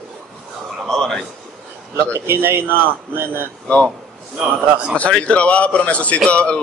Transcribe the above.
La Madonna ahí. Lo que tiene ahí no. No. No trabaja. Sí trabaja, pero necesita.